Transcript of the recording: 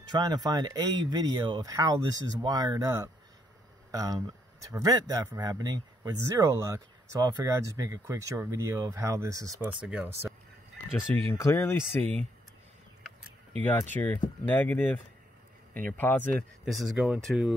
Trying to find a video of how this is wired up to prevent that from happening with zero luck. So I figured I'd just make a quick short video of how this is supposed to go. So just so you can clearly see, you got your negative and your positive. This is going to